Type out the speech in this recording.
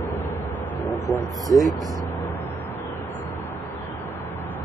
1.6.